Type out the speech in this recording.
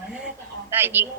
ได้ยิน